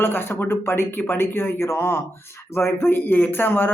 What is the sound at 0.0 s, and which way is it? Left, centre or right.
Speech, left.